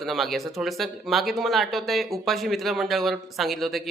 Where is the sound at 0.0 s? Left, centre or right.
Centre.